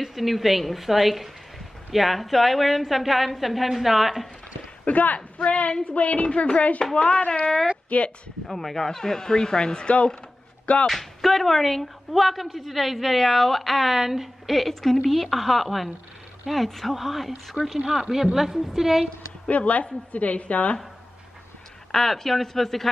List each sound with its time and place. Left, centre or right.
0.0 s speech: centre
4.8 s a woman's voice: left
6.8 s a woman's voice: left
8.5 s speech: centre; by 10.1 s left
10.9 s speech: centre
17.8 s a woman's voice: centre
19.4 s a woman's voice: left
21.9 s speech: centre